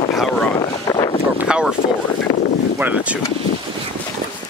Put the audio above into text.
Power on, or power forward, one of the two.